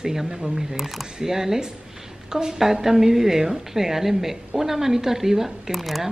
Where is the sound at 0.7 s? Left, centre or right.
Centre.